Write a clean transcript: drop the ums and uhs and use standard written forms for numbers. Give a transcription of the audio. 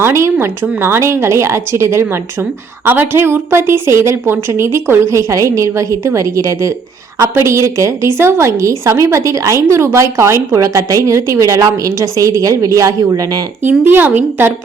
நாணயம் மற்றும் நாணயங்களை அச்சிடுதல் மற்றும் அவற்றை உற்பத்தி செய்தல் போன்ற நிதி கொள்கைகளை நிர்வகித்து வருகிறது. அப்படி இருக்க ரிசர்வ் வங்கி சமீபத்தில் 5 ரூபாய் காயின் புழக்கத்தை நிறுத்திவிடலாம் என்ற செய்திகள் வெளியாகியுள்ளன. இந்தியாவின்.